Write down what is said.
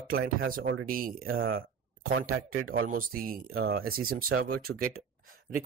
Client has already contacted almost the SCCM server to get